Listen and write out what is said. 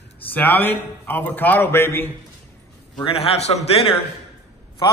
Salad, avocado, baby. We're gonna have some dinner.